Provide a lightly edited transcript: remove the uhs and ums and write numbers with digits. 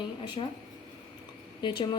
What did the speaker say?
अशा याच्यामध्ये.